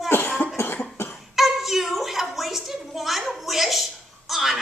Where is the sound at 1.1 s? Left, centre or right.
Centre.